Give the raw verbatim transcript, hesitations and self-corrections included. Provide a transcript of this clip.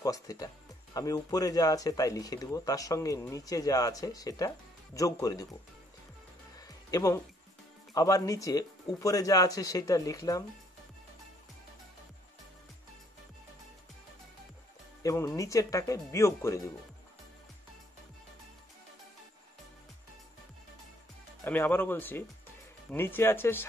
Cos theta. আমি উপরে যা আছে তাই লিখে দিব, তার সঙ্গে নিচে যা আছে সেটা যোগ করে দিব, এবং আবার নিচে উপরে যা আছে সেটা লিখলাম এবং নিচেরটাকে বিয়োগ করে দেব। আমি আবারও বলছি, নিচে আছে।